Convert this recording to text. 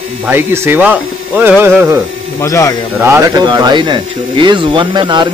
भाई की सेवा, ओए होए होए होए, मजा आ गया। रात को भाई ने is one man army.